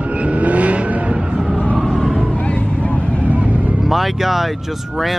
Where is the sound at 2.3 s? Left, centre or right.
Left.